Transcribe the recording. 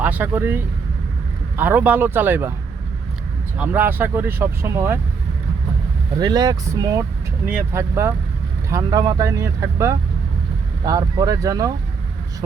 আশা করি আরও ভালো চালাইবা। আমরা আশা করি সবসময় রিল্যাক্স মোড নিয়ে থাকবা, ঠান্ডা মাথায় নিয়ে থাকবা, তারপরে যেন।